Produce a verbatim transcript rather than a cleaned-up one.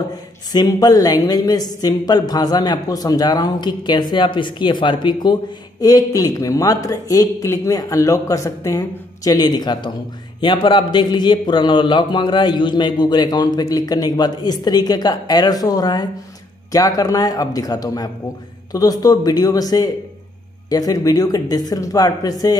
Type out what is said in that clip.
Simple language में, simple भाषा में आपको समझा रहा हूं कि कैसे आप इसकी F R P को एक क्लिक में, मात्र एक क्लिक में अनलॉक कर सकते हैं। चलिए दिखाता हूं। यहाँ पर आप देख लीजिए, पुराना वाला लॉक मांग रहा है। Use my Google account पे क्लिक करने के बाद इस तरीके का एरर शो हो रहा है। क्या करना है अब दिखाता हूँ मैं आपको। तो दोस्तों वीडियो में से या फिर वीडियो के डिस्क्रिप्शन पार्ट पे से।